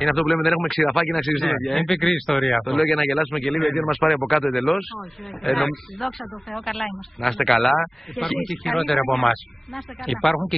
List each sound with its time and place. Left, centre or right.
0.0 s a man's voice: centre